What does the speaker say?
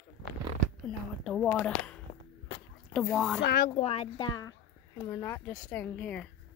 We're now at the water. The water. Frog water. And we're not just staying here.